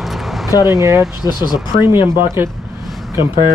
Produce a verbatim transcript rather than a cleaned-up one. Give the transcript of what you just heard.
Cutting edge. This is a premium bucket compared.